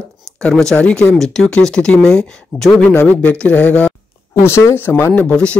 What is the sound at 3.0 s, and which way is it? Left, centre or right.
Speech, centre.